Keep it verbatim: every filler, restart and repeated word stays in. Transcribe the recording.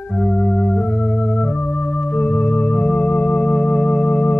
(no speech)